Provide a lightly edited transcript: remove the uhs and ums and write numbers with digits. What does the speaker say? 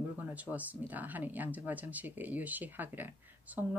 물건을 주었습니다. 하니 양정과 정식이 유시하기를.